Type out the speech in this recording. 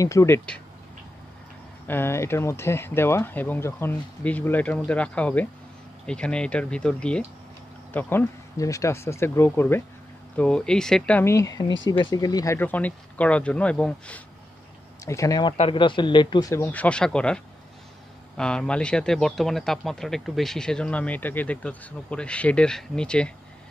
Included এটার মধ্যে দেওয়া, এবং যখন বীজগুলো এটার মধ্যে রাখা হবে এইখানে এটার ভিতর দিয়ে, তখন জিনিসটা আস্তে আস্তে গ্রো করবে। তো এই সেটটা আমি নিছি বেসিক্যালি হাইড্রোপনিক করার জন্য, এবং এখানে আমার টার্গেট আছে লেটুস এবং শসা করার। আর মালয়েশিয়াতে বর্তমানে তাপমাত্রাটা একটু বেশি, সেজন্য আমি এটাকে দেখতে পাচ্ছেন উপরে শেডের নিচে।